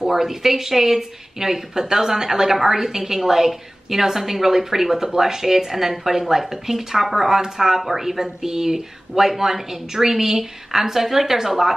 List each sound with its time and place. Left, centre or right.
0.0 s a woman's voice: centre